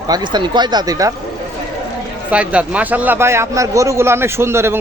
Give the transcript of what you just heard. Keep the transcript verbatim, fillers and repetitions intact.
পাকিস্তানি। কয় দাঁত এটা? চার দাঁত। মাশাল্লাহ ভাই, আপনার গরুগুলো অনেক সুন্দর এবং।